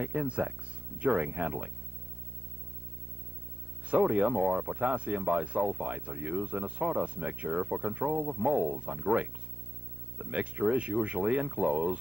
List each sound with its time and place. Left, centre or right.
0.0 s speech: centre
3.9 s speech: right